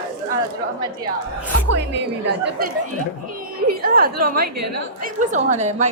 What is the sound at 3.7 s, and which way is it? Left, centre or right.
A woman's voice, right.